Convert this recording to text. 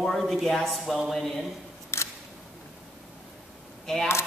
The gas well went in, after.